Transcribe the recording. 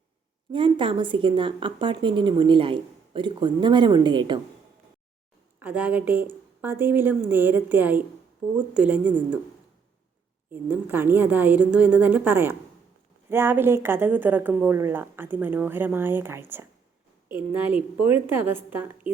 ഞാൻ താമസിക്കുന്ന അപ്പാർട്ട്മെൻറ്റിന് മുന്നിലായി ഒരു കൊന്നമരമുണ്ട് കേട്ടോ. അതാകട്ടെ പതിവിലും നേരത്തെയായി പൂത്തുലഞ്ഞു നിന്നു. എന്നും കണി അതായിരുന്നു എന്ന് തന്നെ പറയാം. രാവിലെ കതക് തുറക്കുമ്പോഴുള്ള അതിമനോഹരമായ കാഴ്ച. എന്നാൽ ഇപ്പോഴത്തെ അവസ്ഥ.